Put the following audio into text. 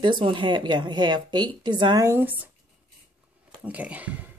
This one have, yeah, I have 8 designs. Okay.